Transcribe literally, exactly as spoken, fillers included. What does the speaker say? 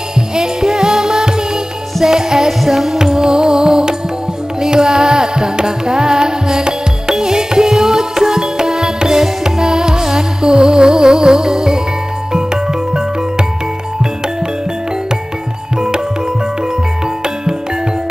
Endah manis esemu liwat tembang kangen iki wujud katresnanku.